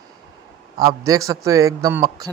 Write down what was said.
आप देख सकते हो एकदम मक्खन।